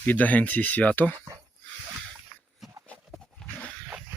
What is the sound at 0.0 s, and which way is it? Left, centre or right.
Speech, left.